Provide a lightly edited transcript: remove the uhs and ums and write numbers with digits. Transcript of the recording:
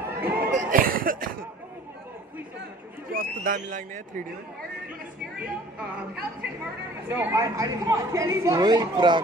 कस्तो दामी लाग्ने 3D मा। ओइ पुरा।